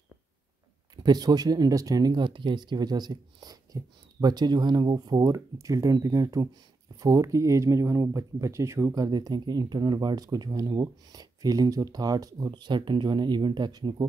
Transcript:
फिर social understanding आती है इसकी वजह से कि बच्चे जो है ना वो 4 children begin to 4 की एज में जो है ना वो बच्चे शुरू कर देते हैं कि इंटरनल वर्ड्स को जो है ना वो फीलिंग्स और थाट्स और सर्टन जो है ना इवेंट एक्शन को।